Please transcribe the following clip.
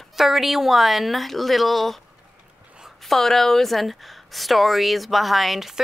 31 little photos and stories behind.